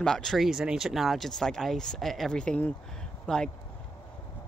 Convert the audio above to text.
About trees and ancient knowledge, it's like ice, everything, like.